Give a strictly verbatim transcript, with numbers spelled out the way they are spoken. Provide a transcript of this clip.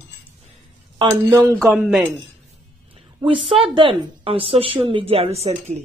Unknown gunmen. We saw them on social media recently.